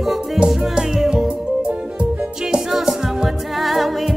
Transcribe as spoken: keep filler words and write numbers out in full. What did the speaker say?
Cup dey dry o. Jesus na water wey.